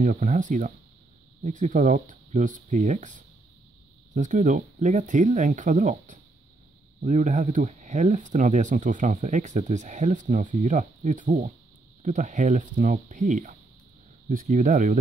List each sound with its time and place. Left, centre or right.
0.0 s speech: right